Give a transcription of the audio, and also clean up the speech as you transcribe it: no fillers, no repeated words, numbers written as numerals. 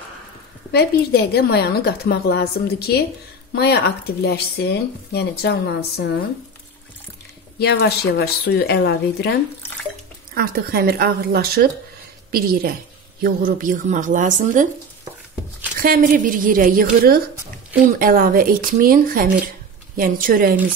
Və bir dəqiqə mayanı qatmaq lazımdır ki, maya aktivləşsin, yəni canlansın. Yavaş-yavaş suyu əlavə edirəm. Artıq xəmir ağırlaşıb, bir yerə yoğurub yığmaq lazımdır. Xəmiri bir yerə yığırıq. Un əlavə etməyin, xəmir, yəni çörəyimiz.